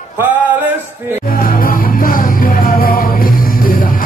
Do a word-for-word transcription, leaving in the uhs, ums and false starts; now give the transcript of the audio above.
Palestina.